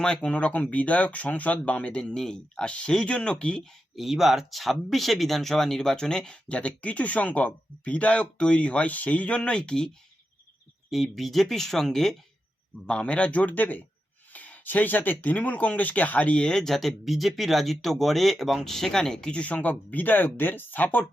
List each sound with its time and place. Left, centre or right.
0.0 s speech: centre
3.6 s speech: centre
6.5 s speech: left
10.9 s speech: centre
12.9 s speech: left